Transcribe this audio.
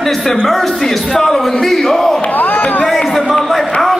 And mercy is following me all the days of my life. I'm